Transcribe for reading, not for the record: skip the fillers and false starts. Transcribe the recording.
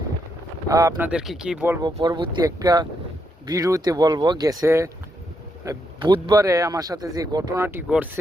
আপনাদেরকে কি বলবো, পরবর্তী একটা ভিডিওতে বলবো। গেছে বুধবারে আমার সাথে যে ঘটনাটি ঘটছে।